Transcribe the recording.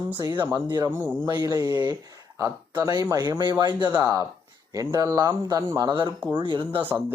செய்த மந்திரம் உண்மையிலேயே அத்தனை மகிமை வாய்ந்ததா என்றெல்லாம் தன் மனதிற்குள் இருந்த